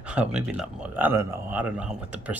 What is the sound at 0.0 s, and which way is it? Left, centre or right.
Speech, centre.